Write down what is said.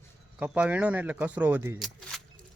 કપા વીણો ને એટલે કચરો વધી જાય.